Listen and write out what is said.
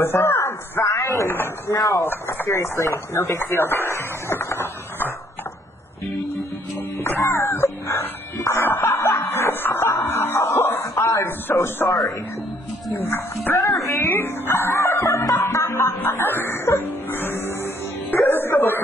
With that? I'm fine. No, seriously, no big deal. I'm so sorry. You better be.